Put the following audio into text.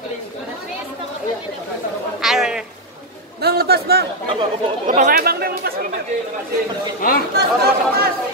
Bang, lepas bang. Lepas saya bang, lepas. Hah?